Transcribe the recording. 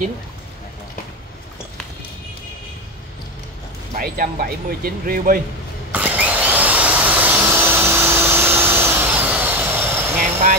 779 Ryobi.